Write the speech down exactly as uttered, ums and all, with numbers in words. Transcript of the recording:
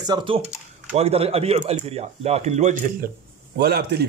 كسرته وأقدر ابيعه ب ألف ريال، لكن الوجه ولا ابتلي.